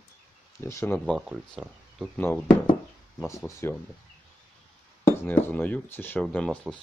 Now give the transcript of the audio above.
Є ще на два кольця. Тут на одне маслосйомне. Знизу на юбці ще одне масло.